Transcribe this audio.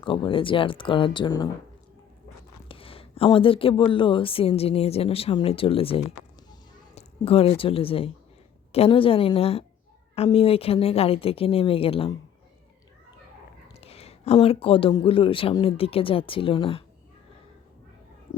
কবরে জিয়ারত করার জন্য। আমাদেরকে বলল সিএনজি নিয়ে যেন সামনে চলে যাই, ঘরে চলে যাই। কেন জানি না আমি ওইখানে গাড়ি থেকে নেমে গেলাম। আমার কদমগুলো সামনের দিকে যাচ্ছিল না।